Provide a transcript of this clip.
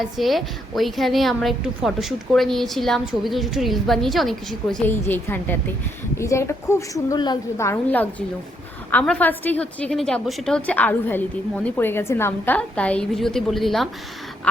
আছে, ওইখানে আমরা একটু ফটোশ্যুট করে নিয়েছিলাম, ছবি তুলে একটু রিলস বানিয়েছি, অনেক কিছু করেছি। এই যে এইখানটাতে এই জায়গাটা খুব সুন্দর লাগছিল, দারুণ লাগছিল। আমরা ফার্স্টেই হচ্ছে যেখানে যাবো সেটা হচ্ছে আরু ভ্যালিতে, মনে পড়ে গেছে নামটা, তাই ভিডিওতে বলে দিলাম।